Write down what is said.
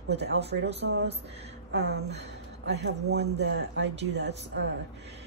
With the Alfredo sauce. I have one that I do that's